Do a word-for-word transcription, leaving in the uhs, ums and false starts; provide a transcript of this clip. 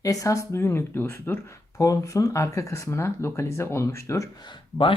Esas duyu nükleusudur. Pons'un arka kısmına lokalize olmuştur. Baş